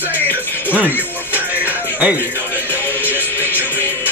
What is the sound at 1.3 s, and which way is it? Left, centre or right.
Music, right.